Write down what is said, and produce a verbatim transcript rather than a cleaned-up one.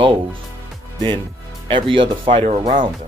Goes than every other fighter around them.